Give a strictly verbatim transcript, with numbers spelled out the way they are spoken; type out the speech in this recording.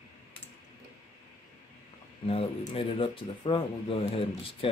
Now that we've made it up to the front, we'll go ahead and just cap.